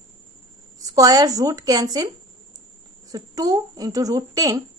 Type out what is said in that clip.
Square root cancel. So 2 into root 10.